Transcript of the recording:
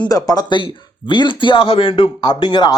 இந்த படத்தை வீழ்த்தியாக வேண்டும் அப்படிங்கிற.